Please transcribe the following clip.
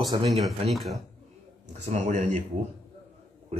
Makosa mengi yamefanyika, nikasema ngoja nije.